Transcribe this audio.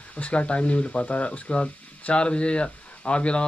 उसके बाद टाइम नहीं मिल पाता है। उसके बाद 4 बजे या आप ये लगा।